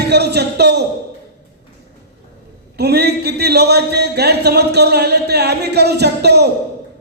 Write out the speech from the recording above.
करू शकतो. तुम्ही किती लोकांचे गैरसमज करून राहिले ते आम्ही करू शकतो.